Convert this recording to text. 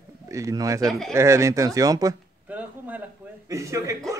Y no es la intención, pues. Pero ¿cómo se las puede? Y yo qué.